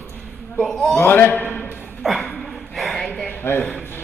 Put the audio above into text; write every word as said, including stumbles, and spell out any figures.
Gore. Ajde, ajde. Ajde.